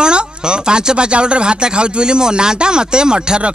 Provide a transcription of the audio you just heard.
କଣ 5 5 ଚାଉଳରେ ଭାତ ଖାଉଛି ବୋଲି ମୋ ନାଁଟା ମତେ ମଠରେ।